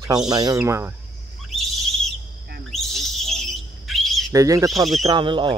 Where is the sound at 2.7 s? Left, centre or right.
Centre.